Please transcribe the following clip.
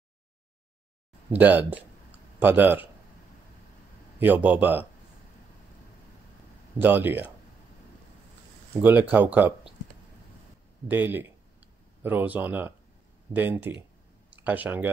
Dad، پدر یا بابا. Dahlia، گل کوکب. Daily، روزانه. Dainty، قشنگه.